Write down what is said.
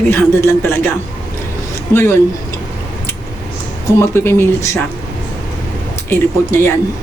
300 lang talaga. Ngayon, kung magpipimilit siya, i-report niya yan.